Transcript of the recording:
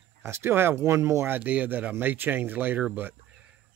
I still have one more idea that I may change later, but